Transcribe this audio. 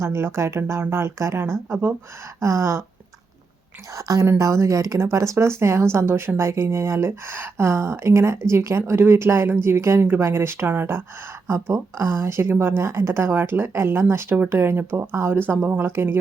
തണലൊക്കെ ആയിട്ടുണ്ടാവേണ്ട ആൾക്കാരാണ്. അപ്പം അങ്ങനെ ഉണ്ടാവുമെന്ന് വിചാരിക്കുന്നു. പരസ്പരം സ്നേഹവും സന്തോഷം ഉണ്ടായി കഴിഞ്ഞ് കഴിഞ്ഞാൽ ഇങ്ങനെ ജീവിക്കാൻ, ഒരു വീട്ടിലായാലും ജീവിക്കാൻ എനിക്ക് ഭയങ്കര ഇഷ്ടമാണ് കേട്ടോ. അപ്പോൾ ശരിക്കും പറഞ്ഞാൽ എന്റെ തറവാട്ടിൽ എല്ലാം നഷ്ടപ്പെട്ട് കഴിഞ്ഞപ്പോൾ ആ ഒരു സംഭവങ്ങളൊക്കെ എനിക്ക്.